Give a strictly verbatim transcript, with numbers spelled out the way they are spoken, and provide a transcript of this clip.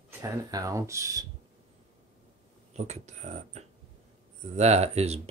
ten ounce. Look at that. That is